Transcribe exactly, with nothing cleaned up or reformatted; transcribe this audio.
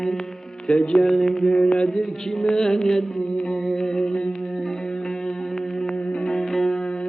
Tecellim böyledir kime ne diyeyim.